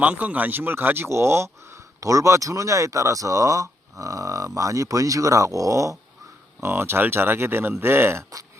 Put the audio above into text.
만큼 관심을 가지고 돌봐주느냐에 따라서 많이 번식을 하고 잘 자라게 되는데.